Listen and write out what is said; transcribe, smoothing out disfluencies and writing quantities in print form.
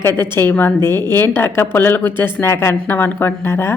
అయితే చేయమంది. ఏంటి అక్క పుల్లలు గుచ్చే స్నాక్ అంటున్నాం అనుకుంటున్నారా?